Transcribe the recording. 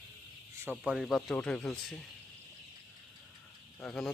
সব পানির পাত্রে উঠে ফেলছি। এখন।